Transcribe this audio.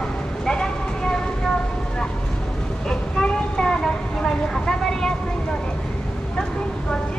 長靴や運動靴はエスカレーターの隙間に挟まれやすいので、特にご注